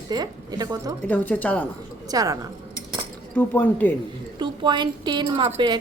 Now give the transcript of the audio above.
এটা কত? এটা হচ্ছে 4 আনা। 4 আনা। 2.10। 2.10 মাপের।